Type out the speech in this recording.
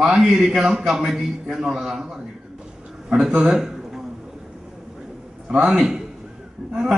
വാങ്ങിയിരിക്കണം committee എന്നുള്ളതാണ് പറഞ്ഞിരിക്കുന്നത്. അടുത്തത് റാന്നി.